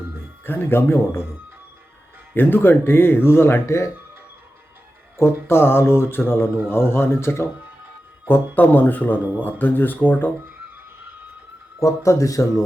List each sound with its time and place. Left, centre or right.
0.4 s speech: left
2.3 s speech: left
5.1 s speech: left
8.3 s speech: left
11.8 s speech: left